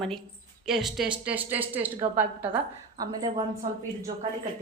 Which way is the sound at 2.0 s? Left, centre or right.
Right.